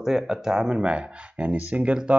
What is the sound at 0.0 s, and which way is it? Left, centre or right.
Speech, centre.